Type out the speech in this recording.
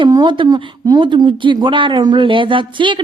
మూత ముచ్చి గుడారంలో లేదా చీకటి.